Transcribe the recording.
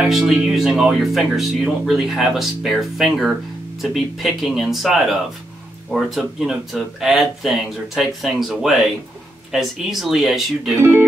Actually using all your fingers, so you don't really have a spare finger to be picking inside of, or to, you know, to add things or take things away as easily as you do when you're